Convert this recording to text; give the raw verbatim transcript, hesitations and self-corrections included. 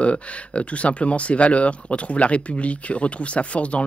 euh, tout simplement ses valeurs, retrouve la République, retrouve sa force dans le